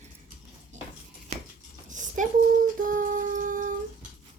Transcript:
İşte buldum.